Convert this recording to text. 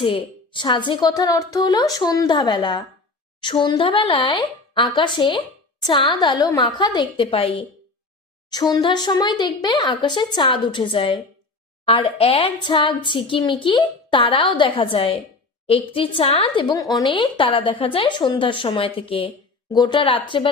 সাঝে কথার অর্থ হলো সন্ধ্যাবেলা। সন্ধ্যাবেলায় আকাশে চাঁদ আলো মাখা দেখতে পাই। সন্ধ্যার সময় দেখবে আকাশে চাঁদ উঠে যায়, আর এক ঝাঁক ঝিকিমিকি তারাও দেখা যায়। একটি চাঁদ এবং অনেক তারা দেখা যায় সন্ধ্যার সময় থেকে। গোটা রাত্রিবেলা।